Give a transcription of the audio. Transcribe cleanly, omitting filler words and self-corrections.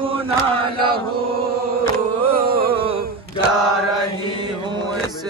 ना लहू, जा रही हूँ इस।